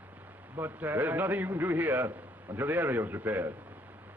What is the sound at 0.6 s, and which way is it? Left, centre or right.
A man's voice, right.